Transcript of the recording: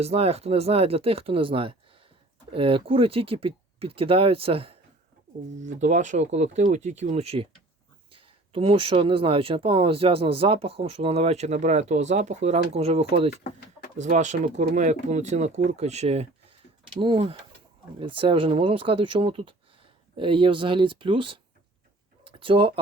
Знає, хто не знає, для тих, хто не знає. Кури тільки підкидаються до вашого колективу тільки вночі. Тому що, не знаю, чи, напевно, зв'язано з запахом, що вона на вечір набирає того запаху і ранком вже виходить з вашими курми як повноцінна курка, чи. Ну, це вже не можемо сказати, в чому тут є взагалі плюс цього.